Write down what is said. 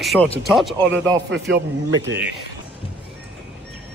Sure to touch on and off with your Mickey.